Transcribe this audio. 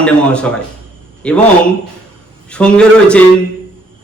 মহাশয় এবং সঙ্গে রয়েছেন।